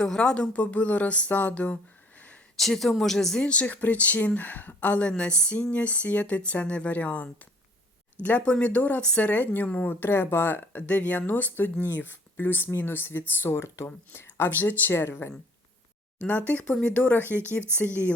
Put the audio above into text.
Градом побило розсаду, чи то, може, з інших причин, але насіння сіяти – це не варіант. Для помідора в середньому треба 90 днів плюс-мінус від сорту, а вже червень. На тих помідорах, які вціліли,